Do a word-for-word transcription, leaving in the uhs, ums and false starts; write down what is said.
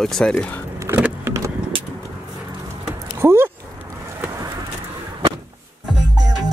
Excited. Woo!